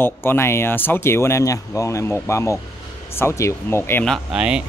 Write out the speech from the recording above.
Con này 6 triệu anh em nha. Con này 131 6 triệu một em đó. Đấy.